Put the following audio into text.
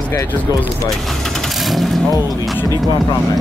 This guy just goes like, holy Shaniqua on prom night.